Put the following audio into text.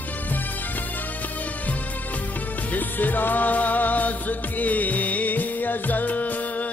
जिस राज की अज़ल।